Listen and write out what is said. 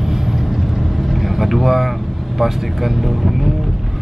Yang kedua, pastikan dahulu.